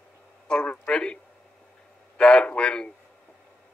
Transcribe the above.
already, that when